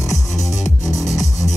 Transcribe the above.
(no speech)